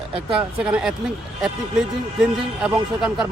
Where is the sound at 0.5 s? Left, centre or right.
Centre.